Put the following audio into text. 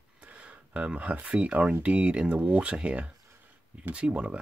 Her feet are indeed in the water here. You can see one of her.